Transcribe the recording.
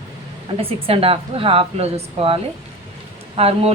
అంటే 6.5 హాఫ్లో చూసుకోవాలి. ఆర్మోల్.